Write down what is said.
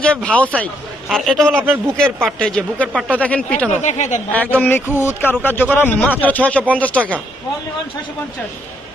যে ভাও সাইড, আর এটা হলো আপনার বুকের পাটটা, এই যে বুকের পাটটা দেখেন পিটানো একদম নিখুঁত কারুকার্য করা, মাত্র 650 টাকা। 650।